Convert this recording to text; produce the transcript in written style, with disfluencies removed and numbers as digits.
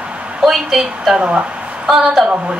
置いていったのはあなたの方。